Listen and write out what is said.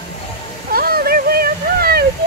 Oh, they're way up high.